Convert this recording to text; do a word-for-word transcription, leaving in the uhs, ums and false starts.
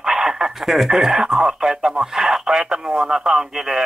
Вот, поэтому, поэтому на самом деле.